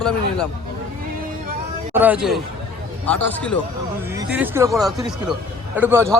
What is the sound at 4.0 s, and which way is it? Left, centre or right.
Speech, centre.